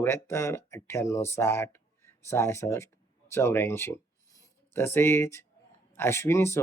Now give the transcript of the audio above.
7498606684. तसेच अश्विनी.